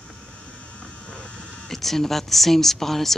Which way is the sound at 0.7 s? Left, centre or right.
Left.